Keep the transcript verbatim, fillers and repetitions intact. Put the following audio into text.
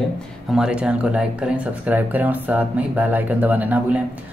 हमारे चैनल को लाइक करें, सब्सक्राइब करें और साथ में ही बेल आइकन दबाना ना भूलें।